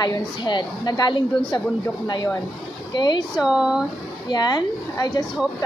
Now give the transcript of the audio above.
Lion's Head na galing dun sa bundok na yon. Okay, so yan. I just hope